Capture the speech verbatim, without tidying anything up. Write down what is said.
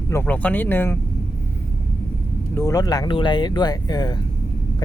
หลบหลบเขานิดนึง ดูรถหลังดูอะไรด้วย เออ